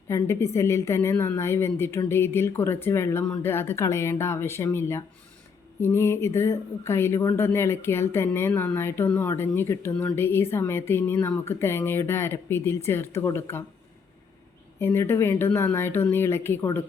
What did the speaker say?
രണ്ട് പിസലിൽ തന്നെ നന്നായി വെന്തിട്ടുണ്ട്. ഇതിൽ കുറച്ച് വെള്ളമുണ്ട്, അത് കളയേണ്ട ആവശ്യമില്ല. ഇനി ഇത് കയ്യിൽ കൊണ്ടൊന്ന് ഇളക്കിയാൽ തന്നെ നന്നായിട്ടൊന്ന് ഉടഞ്ഞ് കിട്ടുന്നുണ്ട്. ഈ സമയത്ത് ഇനി നമുക്ക് തേങ്ങയുടെ അരപ്പ് ഇതിൽ ചേർത്ത് കൊടുക്കാം. എന്നിട്ട് വീണ്ടും നന്നായിട്ടൊന്ന് ഇളക്കി കൊടുക്കാം.